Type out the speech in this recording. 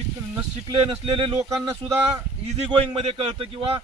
शिकले नसलेले लोकांना सुद्धा इझी गोईंगमध्ये कळतं किंवा.